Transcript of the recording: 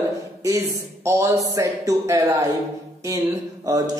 Is all set to arrive in.